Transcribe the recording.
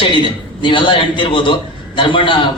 ಇದೆ. ನೀವೆಲ್ಲ ಹೇಳ್ತಿರ್ಬೋದು ಧರ್ಮಣ್ಣ.